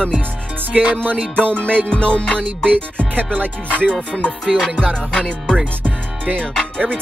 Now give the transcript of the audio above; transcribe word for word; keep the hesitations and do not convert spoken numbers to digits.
Dummies. Scared money don't make no money, bitch. Kept it like you zero from the field and got a hundred bricks. Damn, every